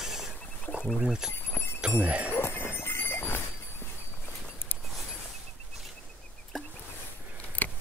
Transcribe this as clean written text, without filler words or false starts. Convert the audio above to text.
これはちょっとね。